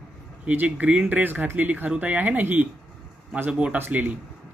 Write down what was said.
ही जी green dress घातलेली खारुताई आहे ना, ही माझं बोट असलेली.